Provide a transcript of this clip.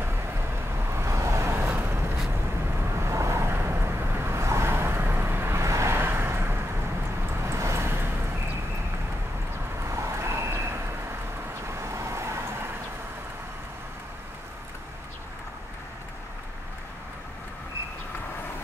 (no speech)